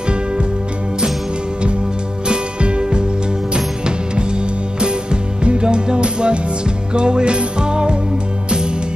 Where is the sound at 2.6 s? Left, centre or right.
Right.